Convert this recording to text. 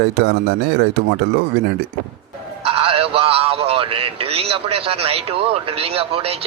రైతు ఆనందాన్ని రైతు మాటల్లో వినండి. డ్రిల్లింగ్ అప్పుడే sir, night drilling అప్పుడే.